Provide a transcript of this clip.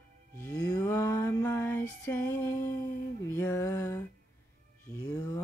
You are my Savior. You